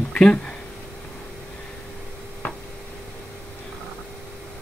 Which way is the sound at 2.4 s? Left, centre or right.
Left.